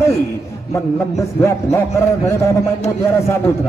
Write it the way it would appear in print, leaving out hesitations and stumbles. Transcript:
Menembus dua bloker dari para pemain Mutiara Saputra.